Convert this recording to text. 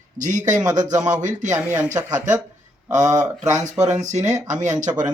जी काही मदत जमा होईल ती आम्ही यांच्या खात्यात ट्रान्सपरन्सीने आम्ही यांच्यापर्यंत.